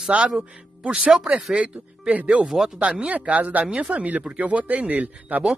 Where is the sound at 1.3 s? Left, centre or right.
Right.